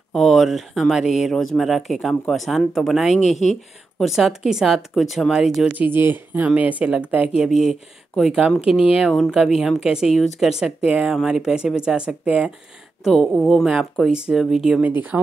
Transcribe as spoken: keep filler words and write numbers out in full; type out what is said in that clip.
और हमारे रोज़मर्रा के काम को आसान तो बनाएंगे ही, और साथ ही साथ कुछ हमारी जो चीज़ें हमें ऐसे लगता है कि अब ये कोई काम की नहीं है, उनका भी हम कैसे यूज़ कर सकते हैं, हमारे पैसे बचा सकते हैं, तो वो मैं आपको इस वीडियो में दिखाऊँ।